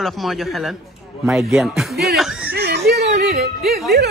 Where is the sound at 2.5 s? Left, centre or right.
Right.